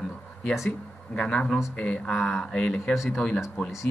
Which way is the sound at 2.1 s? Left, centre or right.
Centre.